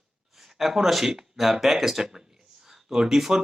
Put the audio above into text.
এখন আসি bank statement নিয়ে। তো ডিফোর।